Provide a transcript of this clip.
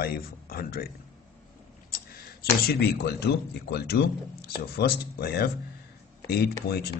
500. So it should be equal to, so first I have 8.9.